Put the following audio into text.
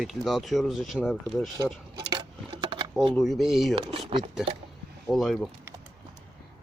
Şekilde atıyoruz için arkadaşlar. Olduğu gibi eğiyoruz. Bitti. Olay bu.